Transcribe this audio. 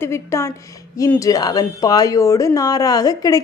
விட்டான். இன்று அவன் பாயோடு நாராக.